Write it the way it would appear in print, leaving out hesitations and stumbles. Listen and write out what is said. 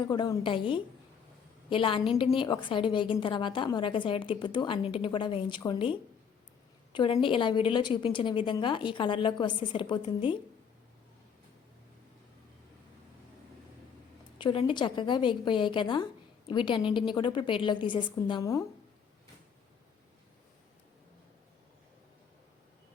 కూడా ఉంటాయి. ఇలా అన్నింటినీ ఒక సైడ్ వేగిన తర్వాత మరొక సైడ్ తిప్పుతూ అన్నింటినీ కూడా వేయించుకోండి. చూడండి, ఇలా వీడియోలో చూపించిన విధంగా ఈ కలర్లోకి వస్తే సరిపోతుంది. చూడండి, చక్కగా వేగిపోయాయి కదా. వీటి అన్నింటినీ కూడా ఇప్పుడు ప్లేట్లోకి తీసేసుకుందాము.